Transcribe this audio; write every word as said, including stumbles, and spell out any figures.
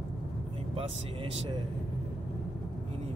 A impaciência é inimiga.